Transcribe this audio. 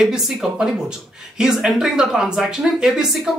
ABC company books. He is entering the transaction in ABC company.